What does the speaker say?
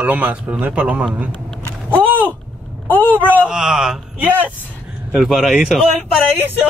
Palomas, pero no hay palomas, ¿eh? Bro. Ah. Yes. El paraíso. Oh, el paraíso.